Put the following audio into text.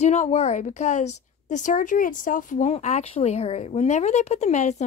Do not worry, because the surgery itself won't actually hurt. Whenever they put the medicine